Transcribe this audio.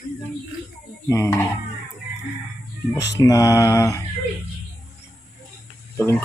Ubos na. Galing.